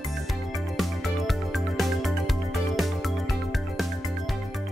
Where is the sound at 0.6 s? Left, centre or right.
Centre.